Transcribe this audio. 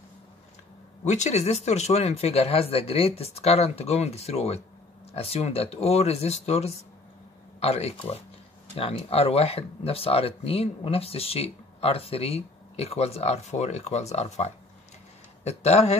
Which resistor shown in figure has the greatest current going through it? Assume that all resistors are equal. يعني R1 نفس R2 ونفس الشيء R3 equals R4 equals R5. التيار.